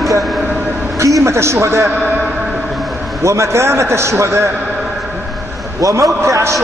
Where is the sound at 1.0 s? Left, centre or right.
Right.